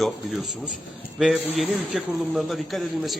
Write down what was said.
Biliyorsunuz. Ve bu yeni ülke kurulumlarında dikkat edilmesi